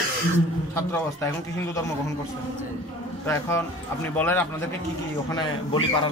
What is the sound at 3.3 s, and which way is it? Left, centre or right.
Speech, centre.